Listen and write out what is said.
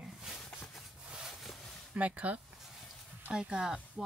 My cup? Like a.